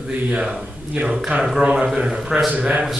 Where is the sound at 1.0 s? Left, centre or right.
Right.